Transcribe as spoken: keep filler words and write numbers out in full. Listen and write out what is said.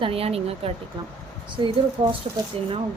தனியாக நீங்கள் கட்டிக்கலாம். ஸோ இதோட காஸ்ட்டு பார்த்தீங்கன்னா.